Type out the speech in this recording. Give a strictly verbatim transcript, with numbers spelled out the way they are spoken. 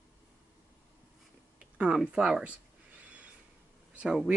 um, flowers. So we